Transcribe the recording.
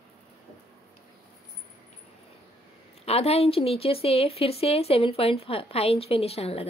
आधा इंच नीचे से फिर से 7.5 इंच पे निशान लगा।